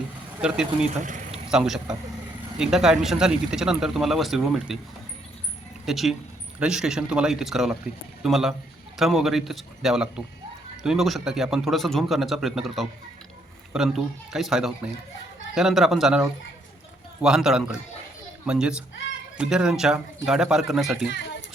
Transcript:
तर ते तुम्ही इथं सांगू शकता. एकदा का ॲडमिशन झाली की त्याच्यानंतर तुम्हाला वसतिगृह मिळते. त्याची रजिस्ट्रेशन तुम्हाला इथेच करावं लागते. तुम्हाला थंब वगैरे इथेच द्यावा लागतो. तुम्ही बघू शकता की आपण थोडंसं झूम करण्याचा प्रयत्न करत आहोत, परंतु काहीच फायदा होत नाही. त्यानंतर आपण जाणार आहोत वाहनतळांकडे, म्हणजेच विद्यार्थ्यांच्या गाड्या पार्क करण्यासाठी.